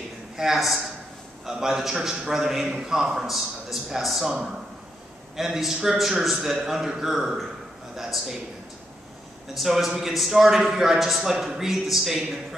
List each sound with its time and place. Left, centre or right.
0.4 s a man's voice: centre
5.3 s a man's voice: centre
9.5 s a man's voice: centre